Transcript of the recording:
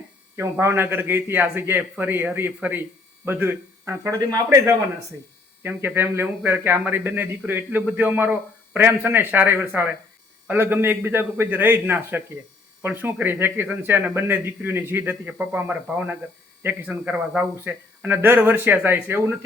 કે હું ભાવનગર ગઈ હતી, આ જગ્યાએ ફરી હરી ફરી બધું. અને થોડા દીમાં આપણે જવાના છે, કેમ કે ફેમિલી હું કહે કે અમારી બંને દીકરીઓ એટલું બધું અમારો પ્રેમ છે ને સારે વરસાળે અલગ અમે એકબીજા કોઈ રહી જ ના શકીએ. પણ શું કરીએ, વેકેશન છે અને બંને દીકરીઓની જીદ હતી કે પપ્પા, અમારે ભાવનગર વેકેશન કરવા જવું છે અને દર વર્ષે જાય છે, એવું નથી.